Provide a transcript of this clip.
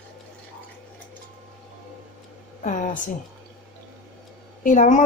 Así. Y la vamos